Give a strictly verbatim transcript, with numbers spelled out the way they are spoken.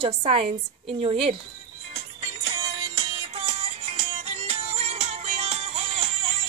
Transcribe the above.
Of science in your head.